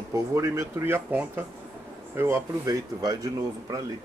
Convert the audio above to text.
Polvorímetro e a ponta eu aproveito, vai de novo para ali.